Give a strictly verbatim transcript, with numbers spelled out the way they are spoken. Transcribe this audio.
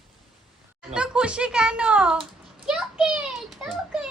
এত খুশি কেন?